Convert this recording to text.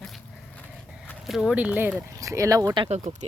Road ಇಲ್ಲೇ ಇರುತ್ತೆ. ಎಲ್ಲ ಓಟ್ ಹಾಕಕ್ಕೆ ಹೋಗ್ತೀವಿ.